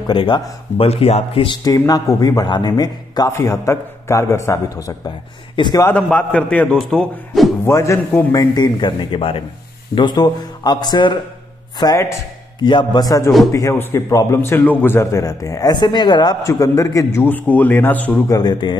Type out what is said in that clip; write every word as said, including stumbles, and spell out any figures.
करेगा, बल्कि आपकी स्टेमिना को भी बढ़ाने में काफी हद तक कारगर साबित हो सकता है। इसके बाद हम बात करते हैं दोस्तों वजन को मेंटेन करने के बारे में। दोस्तों अक्सर फैट या वसा जो होती है उसके प्रॉब्लम से लोग गुजरते रहते हैं। ऐसे में अगर आप चुकंदर के जूस को लेना शुरू कर देते हैं।